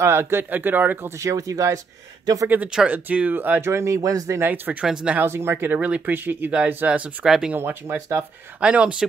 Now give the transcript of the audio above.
A good article to share with you guys. Don't forget to join me Wednesday nights for Trends in the Housing Market. I really appreciate you guys subscribing and watching my stuff. I know I'm super.